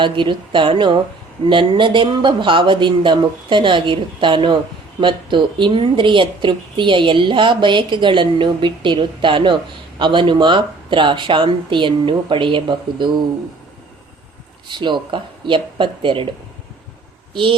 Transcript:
ಆಗಿರುತ್ತಾನೋ, ನನ್ನದೆಂಬ ಭಾವದಿಂದ ಮುಕ್ತನಾಗಿರುತ್ತಾನೋ ಮತ್ತು ಇಂದ್ರಿಯ ತೃಪ್ತಿಯ ಎಲ್ಲ ಬಯಕೆಗಳನ್ನು ಬಿಟ್ಟಿರುತ್ತಾನೋ ಅವನು ಮಾತ್ರ ಶಾಂತಿಯನ್ನು ಪಡೆಯಬಹುದು. ಶ್ಲೋಕ 72. ಯೇ.